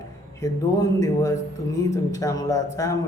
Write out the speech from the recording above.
हे 2 दिवस तुम्ही तुमच्या मुलाचा.